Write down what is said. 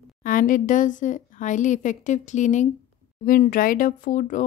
And it does highly effective cleaning. Even dried up food.